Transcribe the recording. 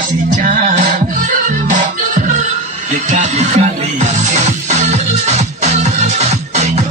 सी चांद, ये काली काली आंखें।